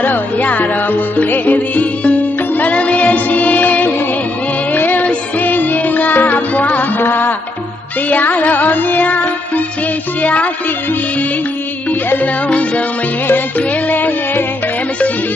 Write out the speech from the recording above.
တော့ရတော်မူလေသည်။ ပရမေရှင်စင်ရင်ငါပွား တရားတော်များ ထင်ရှားသိပြီ။ အလုံးစုံမယွင်ကျွင်းလဲမရှိ။